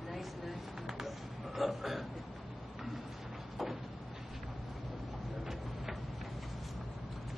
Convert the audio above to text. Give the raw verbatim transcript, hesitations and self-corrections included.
Nice, nice, nice.